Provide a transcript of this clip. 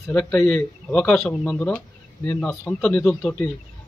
Select అయ్యే అవకాశం ఉన్నందున నేను నా సొంత నిధులతోటి.